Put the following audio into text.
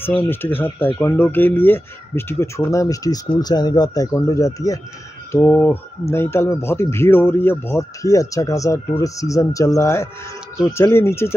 समय मिष्टी के साथ ताइक्वांडो के लिए मिष्टी को छोड़ना है। मिष्टी स्कूल से आने के बाद ताइक्वांडो जाती है। तो नैनीताल में बहुत ही भीड़ हो रही है, बहुत ही अच्छा खासा टूरिस्ट सीज़न चल रहा है। तो चलिए नीचे।